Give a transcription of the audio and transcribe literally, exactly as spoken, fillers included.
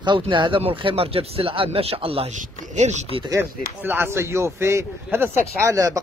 خوتنا هذا مول الخمار جاب السلعة ما شاء الله، جديد غير جديد غير جديد، سلعه صيوفي. هذا ال sac شحال؟